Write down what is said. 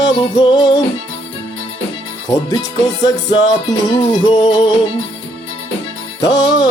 Лугом ходить козак за плугом. Та